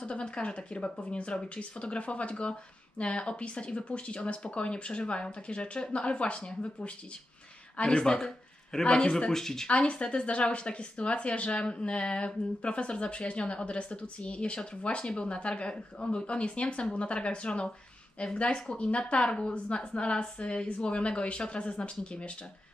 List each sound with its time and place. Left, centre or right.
0.0 s speech: left
7.8 s speech: left
8.8 s speech: left
9.3 s speech: centre
9.7 s speech: left
19.1 s speech: left
19.5 s speech: left